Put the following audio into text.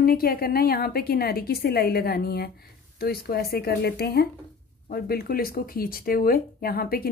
हमने क्या करना है, यहाँ पे किनारे की सिलाई लगानी है। तो इसको ऐसे कर लेते हैं और बिल्कुल इसको खींचते हुए यहाँ पे।